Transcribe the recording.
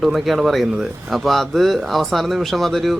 എന്നൊക്കെയാണ് പറയുന്നത്. അപ്പോൾ അത് അവസാന നിമിഷം അതൊരു